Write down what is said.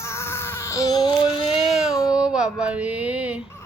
ওরে ও বাবা রে।